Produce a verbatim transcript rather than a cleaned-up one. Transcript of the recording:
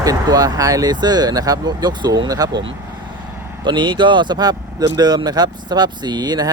เป็นตัว High Laser นะครับยกสูงนะครับผม ตัวนี้ก็สภาพเดิมๆนะครับ สภาพสีนะฮะ